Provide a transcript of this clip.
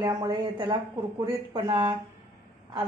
त्यामुळे त्याला कुरकुरीतपणा.